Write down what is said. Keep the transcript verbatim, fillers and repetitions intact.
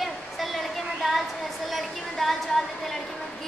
Sir लड़के में दाल sir लड़की में दाल चावल देते, लड़की में घी।